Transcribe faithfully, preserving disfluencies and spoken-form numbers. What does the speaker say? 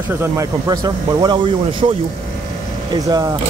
Pressures on my compressor, but what I really want to show you is uh,